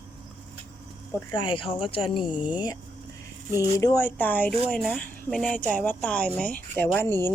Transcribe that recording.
ปดไหล่เขาก็จะหนี หนีด้วยตายด้วยนะ ไม่แน่ใจว่าตายไหม แต่ว่าหนี